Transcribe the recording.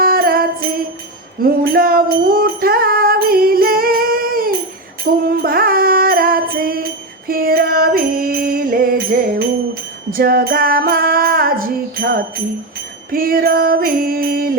मूल उठविले, कुंभाराचे फिरविले जेऊ जगा माझी ख्याती फिरविले.